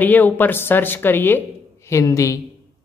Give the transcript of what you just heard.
ये ऊपर सर्च करिए हिंदी।